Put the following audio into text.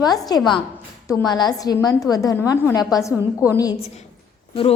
विश्वास ठेवा, तुम्हाला श्रीमंत व धनवान होण्यापासून कोणीच.